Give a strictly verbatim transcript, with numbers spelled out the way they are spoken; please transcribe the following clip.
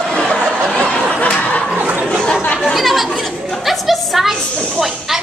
You know what? You know, that's besides the point. I